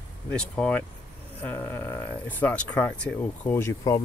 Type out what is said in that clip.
This pipe, if that's cracked, it will cause you problems.